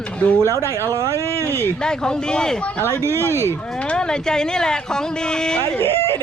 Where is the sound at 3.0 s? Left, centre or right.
Right.